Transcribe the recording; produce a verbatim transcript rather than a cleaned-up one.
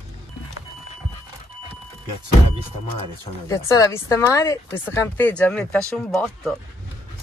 Piazzola Vista Mare sono Piazzola Vista Mare, questo campeggio a me piace un botto.